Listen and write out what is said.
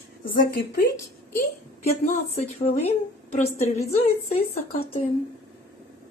Закипить і 15 хвилин простерилізується і закатуємо.